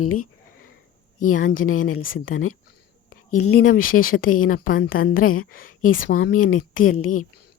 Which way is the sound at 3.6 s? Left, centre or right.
Left.